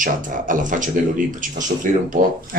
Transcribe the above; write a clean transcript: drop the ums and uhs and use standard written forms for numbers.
Alla faccia dell'Olimpo, ci fa soffrire un po'.